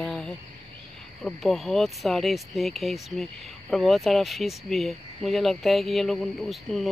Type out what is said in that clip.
है और बहुत सारे स्नेक है इसमें और बहुत सारा फिश भी है। मुझे लगता है कि ये लोग उन।